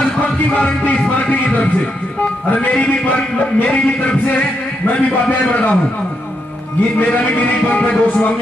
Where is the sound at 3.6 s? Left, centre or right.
Left.